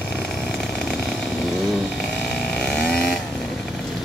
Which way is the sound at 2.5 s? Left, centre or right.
Centre.